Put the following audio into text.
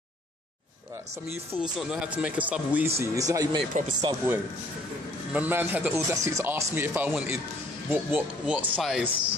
Right, some of you fools don't know how to make a Subweezy. This is how you make proper Subway. My man had the audacity to ask me if I wanted what size.